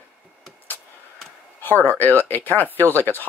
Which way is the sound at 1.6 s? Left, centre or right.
Left.